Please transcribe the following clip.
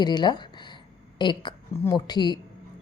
गिरीला एक मोठी.